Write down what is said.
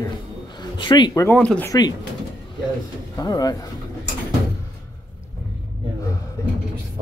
Street. We're going to the street. Yes. All right. Yeah, they used to.